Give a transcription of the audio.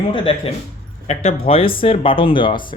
রিমোটে দেখেন একটা ভয়েসের বাটন দেওয়া আছে।